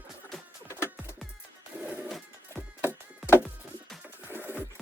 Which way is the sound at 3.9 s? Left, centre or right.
Centre.